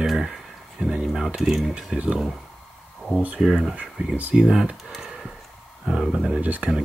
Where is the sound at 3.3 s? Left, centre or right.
Centre.